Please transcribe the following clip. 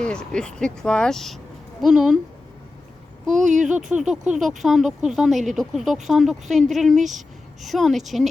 Bir üstlük var. Bu 139.99'dan 59.99'a indirilmiş. Şu an için.